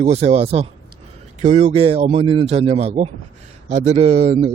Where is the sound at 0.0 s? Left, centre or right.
Right.